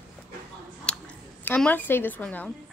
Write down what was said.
I'm gonna say this one though.